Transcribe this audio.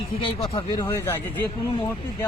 থেকে এই কথা বের হয়ে যায় যে যে কোনো মুহূর্তে।